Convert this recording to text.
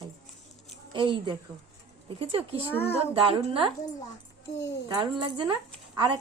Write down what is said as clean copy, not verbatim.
এই দেখো, দেখেছো কি সুন্দর, দারুণ না? দারুণ লাগছে না? আর।